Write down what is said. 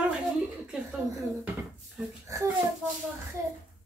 خير يا بابا خير.